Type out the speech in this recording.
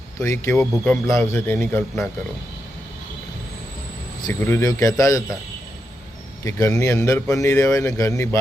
તો એ કેવો ભૂકંપ લાવશે તેની કલ્પના કરો. શ્રી ગુરુદેવ કહેતા જ હતા કે ઘરની અંદર પણ નહીં રહેવાય ને ઘરની બહાર.